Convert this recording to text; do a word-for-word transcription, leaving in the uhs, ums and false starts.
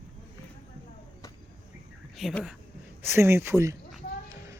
हे बघा, स्विमिंग पूल.